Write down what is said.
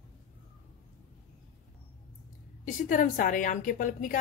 इसी तरह हम सारे आम के पल्प निकाल।